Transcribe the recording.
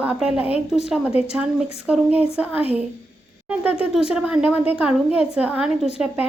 आपल्याला एक दुसऱ्यामध्ये छान मिक्स करून घ्यायचं आहे. नंतर ते दुसऱ्या भांड्यामध्ये काढून घ्यायचं आणि दुसऱ्या पॅन.